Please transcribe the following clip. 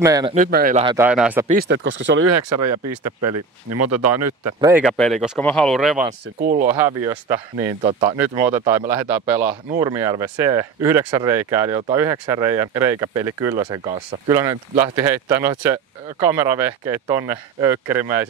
Nyt me ei lähdetä enää sitä pistet, koska se oli 9 reiän pistepeli, niin me otetaan nyt reikäpeli, koska mä haluan revanssin Kullo häviöstä, niin nyt me otetaan ja me lähdetään pelaamaan Nurmijärven C 9 reikää, eli otetaan 9 reijän reikäpeli Kyllösen kanssa. Kyllönen lähti heittämään noit se kameravehkeet tonne öykkerimäiseen.